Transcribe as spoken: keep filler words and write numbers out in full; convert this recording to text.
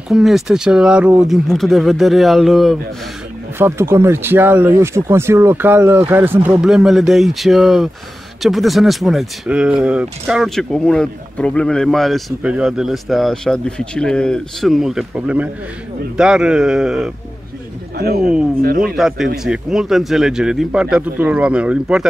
Cum este Celaru din punctul de vedere al faptul comercial, eu știu, Consiliul Local, care sunt problemele de aici, ce puteți să ne spuneți? Ca în orice comună, problemele, mai ales în perioadele astea așa dificile, sunt multe probleme, dar cu multă atenție, cu multă înțelegere din partea tuturor oamenilor, din partea